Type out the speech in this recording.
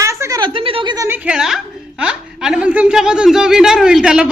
असं करा, तुम्ही दोघी जणी खेळा हा, आणि मग तुमच्यामधून जो विनर होईल त्याला.